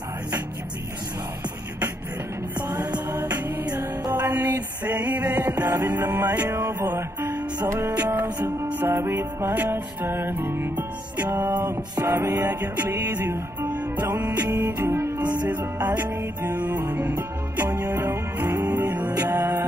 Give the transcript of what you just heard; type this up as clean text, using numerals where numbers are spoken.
I need saving. I've been on my own for so long, so sorry if my heart's turning stone. Sorry I can't please you, don't need you. This is what I leave you on you don't realize.